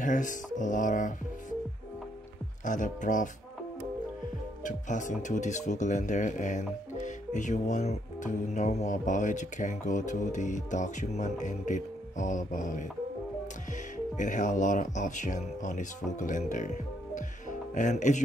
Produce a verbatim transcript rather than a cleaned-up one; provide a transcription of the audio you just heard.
Has a lot of other prop to pass into this full calendar, and if you want to know more about it, you can go to the document and read all about it. It has a lot of options on this full calendar. And if you